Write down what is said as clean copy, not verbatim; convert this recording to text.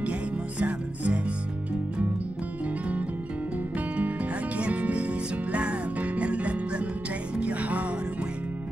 Game of Simon Says. How can you be so blind and let them take your heart away?